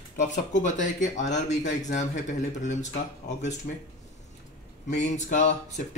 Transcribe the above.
तो आप सबको पता है कि आरआरबी का एग्जाम है पहले प्रीलिम्स का अगस्त में, मेंस का।